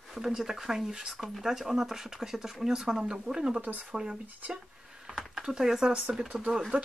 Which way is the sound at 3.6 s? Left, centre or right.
Right.